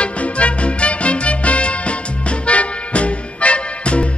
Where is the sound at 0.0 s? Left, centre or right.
Left.